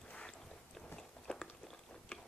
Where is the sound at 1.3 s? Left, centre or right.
Centre.